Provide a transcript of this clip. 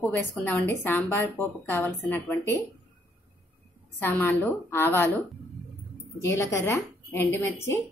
వేసుకుందామండి. సాంబార్ పోపుకు కావలసినటువంటి సామాన్లు: ఆవాలు, జీలకర్ర, ఎండుమిర్చి.